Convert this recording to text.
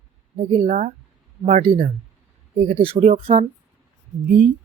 নাকি লা মার্টিনা? এক্ষেত্রে সঠিক অপশান বি।